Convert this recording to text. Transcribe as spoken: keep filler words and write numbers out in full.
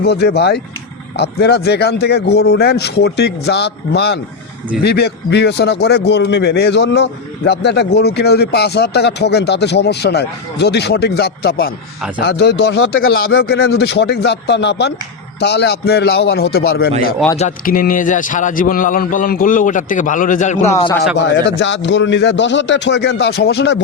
যে ভাই, আপনারা যেখান থেকে গরু নেন সঠিক জাত মান বিবেক বিবেচনা করে গরু নেবেন। এই জন্য যে আপনি একটা গরু কিনে যদি পাঁচ হাজার টাকা ঠকেন তাতে সমস্যা নাই, যদি সঠিক জাতটা পান। আচ্ছা। আর যদি দশ হাজার টাকা লাভেও কেনেন, যদি সঠিক জাতটা না পান তাহলে আপনি লাভবান হতে পারবেন ভাই না। অজাত কিনে নিয়ে যায় সারা জীবন লালন পালন করলেও ওটার থেকে ভালো রেজাল্ট কোনো কিছু আশা করা না না ভাই, এটা যায় না। জাত গরু নিয়ে যায় দশ হাজার টাকা ঠকে কেনেন তার সমস্যা নাই।